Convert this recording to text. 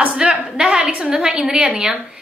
Alltså det här liksom, den här inredningen.